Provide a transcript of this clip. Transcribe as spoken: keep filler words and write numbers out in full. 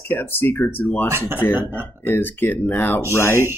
Kept secrets in Washington is getting out, right?